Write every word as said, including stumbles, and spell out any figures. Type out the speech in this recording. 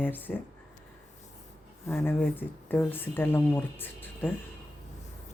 വിചാരിച്ച് അങ്ങനെ വെജിറ്റബിൾസിന്റെ എല്ലാം മുറിച്ചിട്ടിട്ട്.